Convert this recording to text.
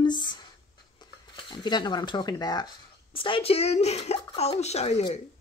And if you don't know what I'm talking about, stay tuned. I'll show you.